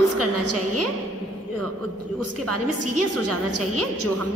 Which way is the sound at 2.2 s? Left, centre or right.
Right.